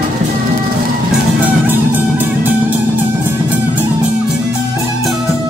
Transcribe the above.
(no speech)